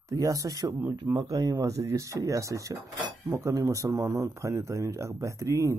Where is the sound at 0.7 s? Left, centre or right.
Right.